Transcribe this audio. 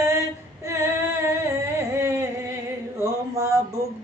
ও মা বুক।